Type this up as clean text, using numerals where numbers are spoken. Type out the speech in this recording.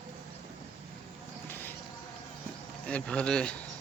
এবারে।